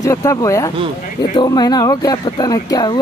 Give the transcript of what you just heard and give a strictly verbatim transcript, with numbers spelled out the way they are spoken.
जो था बोया, ये दो महीना हो गया, पता नहीं क्या हुआ।